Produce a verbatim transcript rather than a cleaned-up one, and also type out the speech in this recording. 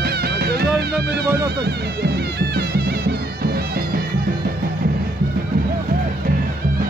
Cezaevinden beri bayrak taşıyoruz.